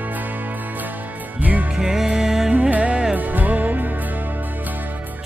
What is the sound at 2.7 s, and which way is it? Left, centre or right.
Music, right.